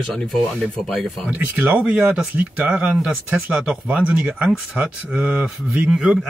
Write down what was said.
An dem vorbeigefahren. Und ich glaube ja, das liegt daran, dass Tesla doch wahnsinnige Angst hat, wegen irgendeinem